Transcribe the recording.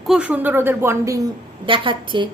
খুব সুন্দর ওদের বন্ডিং দেখাচ্ছে।